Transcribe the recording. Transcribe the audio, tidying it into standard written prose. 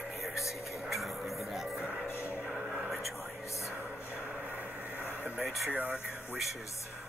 Here seeking truth. Graphics. A choice. The matriarch wishes.